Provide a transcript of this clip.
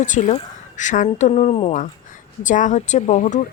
ছিল শান্তনুর মোয়া, যা হচ্ছে বহড়ুর।